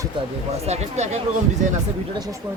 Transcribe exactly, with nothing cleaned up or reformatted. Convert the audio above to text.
সুতা দিয়ে করা আছে। এক একটা এক এক রকম ডিজাইন আছে। ভিডিওটা শেষ পর্যন্ত।